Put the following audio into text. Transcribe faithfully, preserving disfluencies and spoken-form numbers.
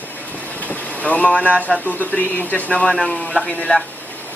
So mga nasa two to three inches naman ang laki nila.